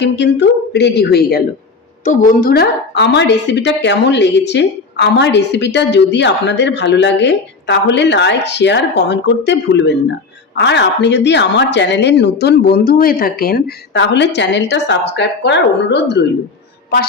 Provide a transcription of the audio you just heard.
কিন্তু রেডি হয়ে গেল। তো বন্ধুরা, আমার রেসিপিটা কেমন লেগেছে? আমার রেসিপিটা যদি আপনাদের ভালো লাগে তাহলে like, share, comment করতে ভুলবেন না। আর আপনি যদি আমার চ্যানেলের নতুন বন্ধু হয়ে থাকেন তাহলে চ্যানেলটা সাবস্ক্রাইব করার অনুরোধ রইল। পাশে।